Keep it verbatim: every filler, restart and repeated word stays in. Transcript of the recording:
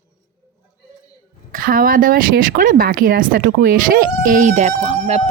খাওয়া দাওয়া শেষ করে বাকি রাস্তাটুকু এসে এই দেখো আমরা।